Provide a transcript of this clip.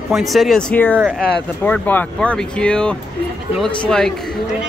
Poinsettias here at the Boardwalk Barbecue. It looks like